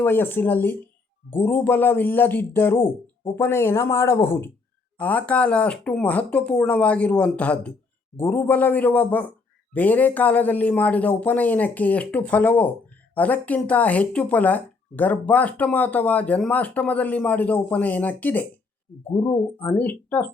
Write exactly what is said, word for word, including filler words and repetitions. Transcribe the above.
ವಯಸ್ಸಿನಲ್ಲಿ ಗುರುಬಲವಿಲ್ಲದಿದ್ದರೂ ಉಪನಯನ ಮಾಡಬಹುದು. ಆ ಕಾಲ ಅಷ್ಟು ಮಹತ್ವಪೂರ್ಣವಾಗಿರುವಂತಹದ್ದು. ಗುರುಬಲವಿರುವ ಬ ಬೇರೆ ಕಾಲದಲ್ಲಿ ಮಾಡಿದ ಉಪನಯನಕ್ಕೆ ಎಷ್ಟು ಫಲವೋ ಅದಕ್ಕಿಂತ ಹೆಚ್ಚು ಫಲ ಗರ್ಭಾಷ್ಟಮ ಅಥವಾ ಜನ್ಮಾಷ್ಟಮದಲ್ಲಿ ಮಾಡಿದ ಉಪನಯನಕ್ಕಿದೆ. ಗುರು ಅನಿಷ್ಟ.